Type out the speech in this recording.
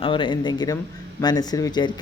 അവർ എന്തെങ്കിലും മനസ്സിൽ വിചാരിക്കും.